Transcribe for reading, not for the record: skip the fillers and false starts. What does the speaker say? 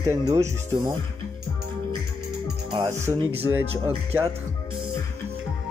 Nintendo justement. Voilà, Sonic the Hedgehog 4.